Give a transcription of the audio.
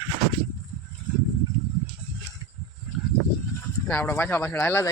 ને આપણે પાછળ પાછળ હાલ્યા.